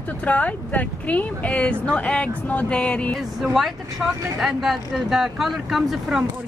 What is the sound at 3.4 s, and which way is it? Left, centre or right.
Speech, centre.